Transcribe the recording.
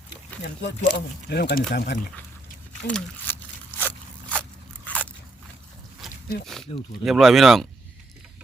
ยำตัวตัวเอา แล้วกันอยู่3,000 เรียบร้อยพี่น้อง